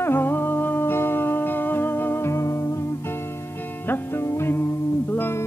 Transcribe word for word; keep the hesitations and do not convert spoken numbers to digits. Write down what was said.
All that the wind blows.